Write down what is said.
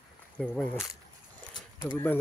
Dôk ƀañ. Dôk ƀañ.